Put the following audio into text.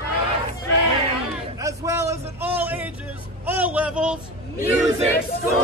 As well as at all ages, all levels, music school.